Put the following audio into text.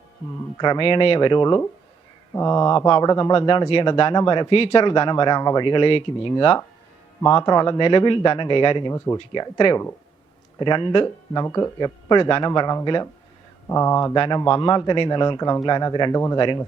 ക്രമേണയേ വരുള്ളൂ. അപ്പോൾ അവിടെ നമ്മൾ എന്താണ് ചെയ്യേണ്ടത്? ധനം വരാൻ, ഫ്യൂച്ചറിൽ ധനം വരാനുള്ള വഴികളിലേക്ക് നീങ്ങുക. മാത്രമല്ല നിലവിൽ ധനം കൈകാര്യം ചെയ്യുമ്പോൾ സൂക്ഷിക്കുക, ഇത്രയേ ഉള്ളൂ. രണ്ട്, നമുക്ക് എപ്പോഴും ധനം വരണമെങ്കിൽ, ധനം വന്നാൽ തന്നെ നിലനിൽക്കണമെങ്കിൽ അതിനകത്ത് 2-3 കാര്യങ്ങൾ.